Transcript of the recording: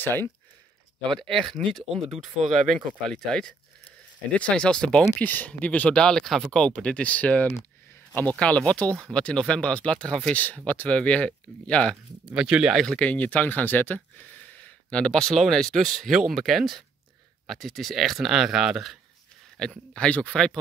Zijn. Ja, wat echt niet onderdoet voor winkelkwaliteit. En dit zijn zelfs de boompjes die we zo dadelijk gaan verkopen. Dit is allemaal kale wortel, wat in november als blad eraf is. Wat we weer, ja, wat jullie eigenlijk in je tuin gaan zetten. Nou, de Barcelona is dus heel onbekend. Maar dit is echt een aanrader. Hij is ook vrij